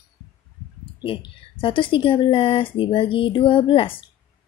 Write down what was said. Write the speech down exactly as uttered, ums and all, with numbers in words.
Oke, seratus tiga belas dibagi dua belas.